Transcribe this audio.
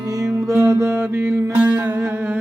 İmdada bilmez.